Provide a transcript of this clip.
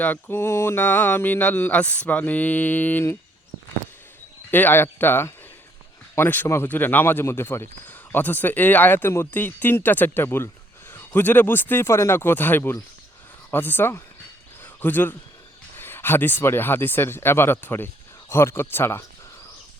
ইয়াকুনা মিনাল আসফালিন। এই আয়াতটা অনেক সময় হুজুরে নামাজের মধ্যে পড়ে, অথচ এই আয়াতের মধ্যেই তিনটা চারটা ভুল, হুজুরে বুঝতেই পারে না কোথায় ভুল, অথচ হুজুর হাদিস পড়ে, হাদিসের এবারত পড়ে হরকত ছাড়া।